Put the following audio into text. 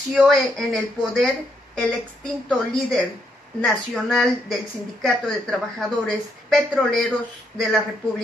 En el poder el extinto líder nacional del Sindicato de Trabajadores Petroleros de la República.